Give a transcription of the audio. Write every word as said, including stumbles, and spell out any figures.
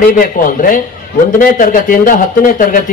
ಪಡಿಬೇಕು ಅಂದ್ರೆ ಒಂದನೇ ತರಗತಿಯಿಂದ ಹತ್ತನೇ ತರಗತಿ.